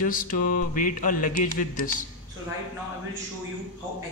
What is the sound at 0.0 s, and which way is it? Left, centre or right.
A man's voice, left.